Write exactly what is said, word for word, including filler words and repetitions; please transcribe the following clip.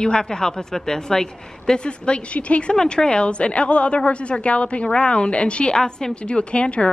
You have to help us with this. Like, this is, like, she takes him on trails and all the other horses are galloping around and she asked him to do a canter.